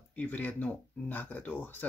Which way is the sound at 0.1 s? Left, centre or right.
Left.